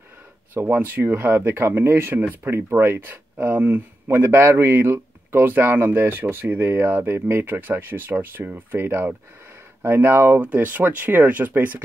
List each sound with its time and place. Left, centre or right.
0.6 s speech: right
10.4 s speech: right